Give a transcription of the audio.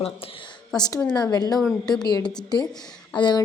First வந்து நான் வெல்லம் வந்துட்டு இப்படி எடுத்துகிட்டு அதை.